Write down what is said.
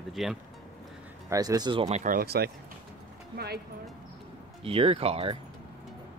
The gym. All right, so this is what my car looks like. My car. Your car.